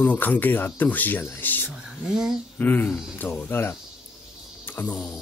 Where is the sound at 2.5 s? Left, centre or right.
Left.